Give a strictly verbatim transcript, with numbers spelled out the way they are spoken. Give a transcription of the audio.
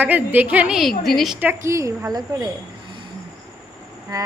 আগে দেখে নি জিনিসটা কি ভালো করে। হ্যাঁ।